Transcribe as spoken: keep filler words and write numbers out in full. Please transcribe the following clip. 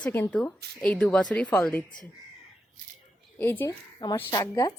কিন্তু এই দু বছরই ফল দিচ্ছে। এই যে আমার শাক গাছ।